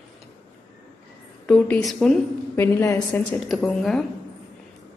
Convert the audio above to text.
2 teaspoon vanilla essence எடுத்துக்கோங்க.